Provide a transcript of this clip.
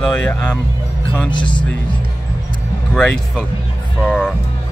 I am consciously grateful for